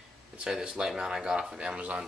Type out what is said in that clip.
Inside this light mount I got off of Amazon.